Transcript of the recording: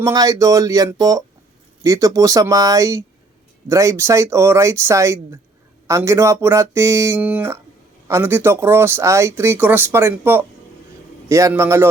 Mga idol, yan po. Dito po sa may drive side o right side, ang ginawa po nating ano dito, cross ay 3 cross pa rin po. Yan mga.